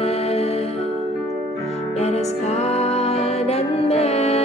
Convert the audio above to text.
Beres dan.